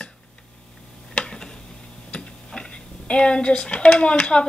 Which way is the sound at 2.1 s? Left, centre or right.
Centre.